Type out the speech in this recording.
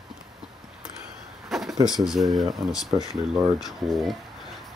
This is an especially large hole.